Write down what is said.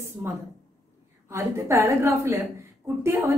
Mother. ആദ്യത്തെ പാരഗ്രാഫില് കുട്ടി അവൻ